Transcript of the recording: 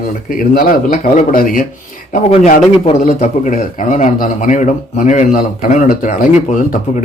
இருக்குது. இருந்தாலும் அதெல்லாம் கவலைப்படாதீங்க. நம்ம கொஞ்சம் அடங்கி போகிறதுல தப்பு கிடையாது. கணவனாக இருந்தாலும் மனைவிடம், மனைவி இருந்தாலும் கணவனிடத்தில் அடங்கி போகிறதுல தப்பு கிடையாது.